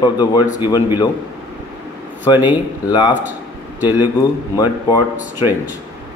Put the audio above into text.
Of the words given below: funny, laughed, Telugu, mud pot, strange.